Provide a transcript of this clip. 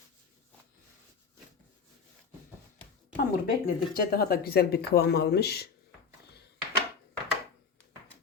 Hamur bekledikçe daha da güzel bir kıvam almış.